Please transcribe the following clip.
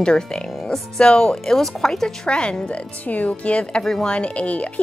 Things. So it was quite a trend to give everyone a